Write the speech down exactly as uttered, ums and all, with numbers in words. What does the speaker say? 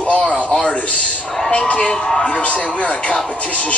Are an artist. Thank you. You know what I'm saying? We're on a competition.